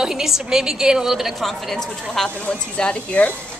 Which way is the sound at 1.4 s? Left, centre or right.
Centre.